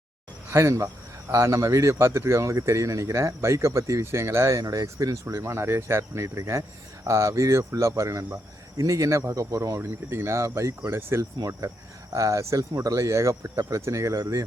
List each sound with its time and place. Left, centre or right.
0.5 s speech: right